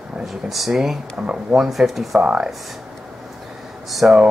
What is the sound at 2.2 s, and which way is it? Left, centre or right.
Speech, right.